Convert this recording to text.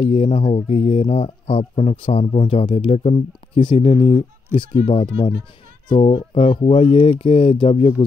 ये ना हो कि ये ना आपको नुकसान पहुंचा दे, लेकिन किसी ने नहीं इसकी बात मानी। तो हुआ ये कि जब ये।